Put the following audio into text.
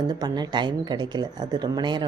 வந்து பண்ண டைம் கிடைக்கல. அது ரொம்ப நேரம்.